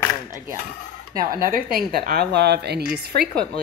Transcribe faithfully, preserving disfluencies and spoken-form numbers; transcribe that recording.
Again. Now, another thing that I love and use frequently